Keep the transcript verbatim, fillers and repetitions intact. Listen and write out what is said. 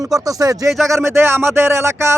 করতেছে, যে জায়গার মধ্যে আমাদের এলাকার।